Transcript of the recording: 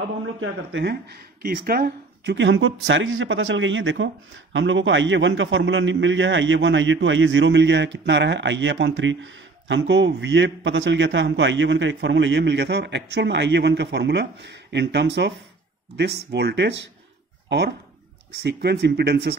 अब हम लोग क्या करते हैं कि इसका, क्योंकि हमको सारी चीज़ें पता चल गई हैं, देखो हम लोगों को IA1 का फॉर्मूला मिल गया है, IA1 IA2 IA0 मिल गया है, कितना आ रहा है IA/3। हमको VA पता चल गया था, हमको IA1 का एक फॉर्मूला ये मिल गया था, और एक्चुअल में IA1 का formula in terms of this voltage और सीक्वेंस इंपिडेंसेस।